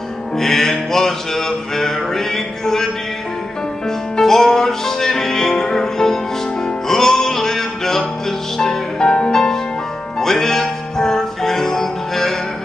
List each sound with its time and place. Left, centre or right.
0.4 s music: centre
4.2 s music: centre